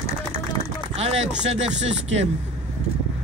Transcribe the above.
Ale przede wszystkim.